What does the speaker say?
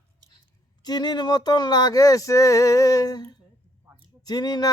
চিনির মতন লাগে সে, চিনি না।